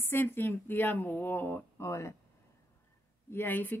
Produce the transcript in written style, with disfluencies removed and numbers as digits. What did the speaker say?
Centímetros de amor, ó, olha. E aí fica.